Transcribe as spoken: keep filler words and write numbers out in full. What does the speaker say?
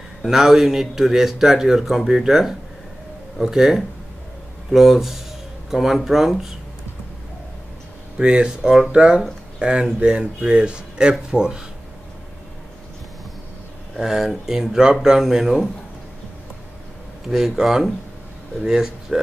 Now you need to restart your computer. Okay, close command prompt, press Alt and then press F four, and in drop down menu click on rest.